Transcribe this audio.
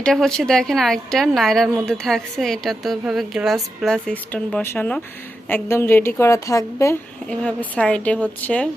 এটা হচ্ছে দেখেন আরেকটা নায়রার মধ্যে থাকছে। এটা তো এভাবে glass plus stone বসানো, একদম রেডি করা থাকবে। এভাবে সাইডে হচ্ছে।